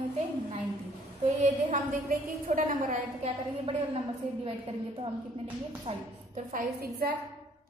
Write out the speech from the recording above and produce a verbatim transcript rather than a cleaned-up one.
होते हैं? नाइन्टी। तो ये हम देख रहे हैं कि छोटा नंबर आया तो क्या करेंगे? बड़े वाले नंबर से डिवाइड करेंगे। तो हम कितने लेंगे? फाइव। तो five six are.